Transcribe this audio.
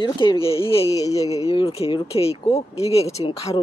이렇게 이게 이렇게 있고 이게 지금 가로.